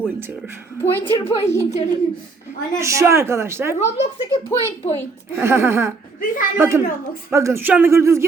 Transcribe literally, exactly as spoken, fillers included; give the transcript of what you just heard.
Pointer. Pointer pointer. O ne be? Şu arkadaşlar. Roblox'taki point point. Bir tane Bakın. oyun Roblox. Bakın şu anda gördüğünüz gibi.